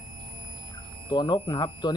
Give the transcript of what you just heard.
ตัวนกนะครับตัว